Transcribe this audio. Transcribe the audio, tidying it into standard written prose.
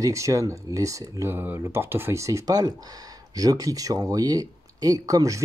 Sélectionne le portefeuille SafePal, je clique sur envoyer et comme je